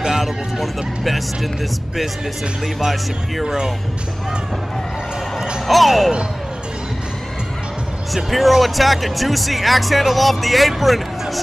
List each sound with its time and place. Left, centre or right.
0.1 s speech: centre
3.4 s speech: right
5.7 s speech: centre
8.1 s speech: centre